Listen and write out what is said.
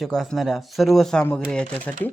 असणाऱ्या सर्व सामग्री याच्यासाठी.